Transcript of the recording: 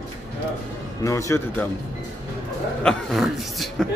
Ну, что ты там?